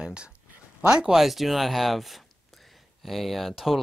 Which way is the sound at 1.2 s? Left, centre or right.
Centre.